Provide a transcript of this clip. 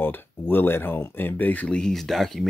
Will at Home, and basically he's documenting.